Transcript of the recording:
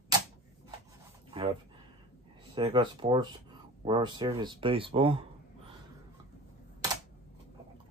I have Sega Sports World Series Baseball.